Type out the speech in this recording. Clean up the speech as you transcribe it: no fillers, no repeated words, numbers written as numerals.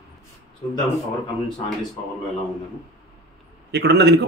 చూద్దాము power components on చేసి పవర్లో ఎలా ఉందాము. ఇక్కడున్న దీనికి.